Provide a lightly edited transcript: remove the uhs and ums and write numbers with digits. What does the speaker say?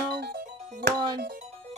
1.